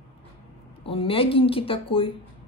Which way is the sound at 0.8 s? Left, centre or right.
Centre.